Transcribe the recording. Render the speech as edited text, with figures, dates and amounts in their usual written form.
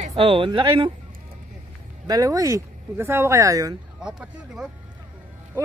Oh, ang laki no. Dalawa eh. Mag-asawa kaya yun? Apat yun, di ba?